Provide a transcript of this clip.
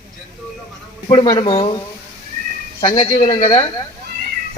ఇప్పుడు మనము సంఘజీవులం కదా.